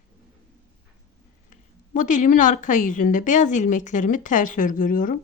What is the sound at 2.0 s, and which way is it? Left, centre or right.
A woman's voice, left.